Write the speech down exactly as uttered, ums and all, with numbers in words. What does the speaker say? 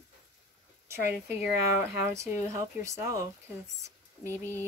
Try to figure out how to help yourself, 'cause maybe